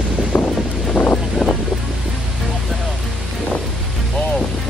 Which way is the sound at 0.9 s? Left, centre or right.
Centre.